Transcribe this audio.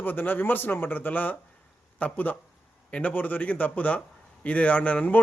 பார்த்தீங்கன்னா விமர்சனம் பண்ணுறதெல்லாம் தப்பு தான். என்னை பொறுத்த வரைக்கும் தப்பு தான். இது அண்ணன்.